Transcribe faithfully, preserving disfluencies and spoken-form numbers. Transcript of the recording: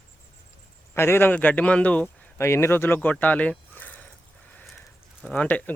అదేవిధంగా గడ్డి మందు ఎన్ని రోజులకు కొట్టాలి అంటే.